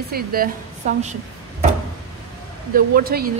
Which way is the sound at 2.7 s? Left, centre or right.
Right.